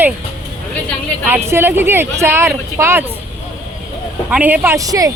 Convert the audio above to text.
800ला किती आहे? चार पाच. आणि हे 500.